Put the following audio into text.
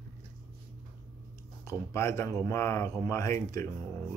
Compartan con más gente, con